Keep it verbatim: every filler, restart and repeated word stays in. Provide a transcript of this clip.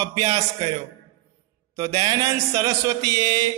અભ્યાસ કર્યો. તો દયાનંદ સરસ્વતીએ.